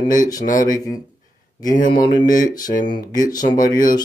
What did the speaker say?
Nets. Now they can get him on the Nets and get somebody else.